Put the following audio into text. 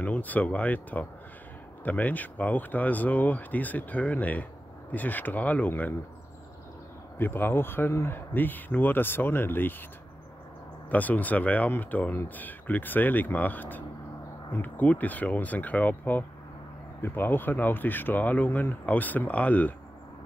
Und so weiter. Der Mensch braucht also diese Töne, diese Strahlungen. Wir brauchen nicht nur das Sonnenlicht, das uns erwärmt und glückselig macht und gut ist für unseren Körper. Wir brauchen auch die Strahlungen aus dem All.